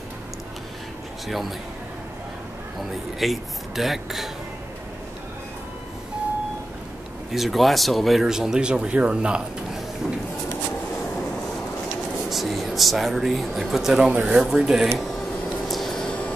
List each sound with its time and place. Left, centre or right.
1.2 s speech: centre
3.2 s speech: centre
7.3 s speech: centre
12.3 s speech: centre
14.1 s speech: right
14.4 s speech: centre
15.7 s a sound: centre